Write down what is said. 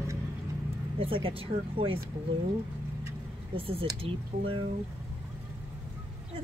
It's like a turquoise blue. This is a deep blue.